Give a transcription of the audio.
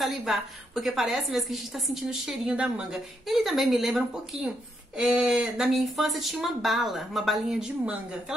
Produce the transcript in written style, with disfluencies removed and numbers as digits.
Salivar, porque parece mesmo que a gente está sentindo o cheirinho da manga. Ele também me lembra um pouquinho, na minha infância tinha uma bala, uma balinha de manga. Aquela